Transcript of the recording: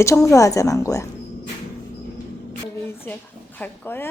청소하자, 망고야. 우리 이제 갈 거야?